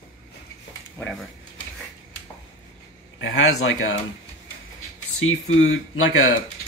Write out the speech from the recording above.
Whatever. It has like a seafood, like a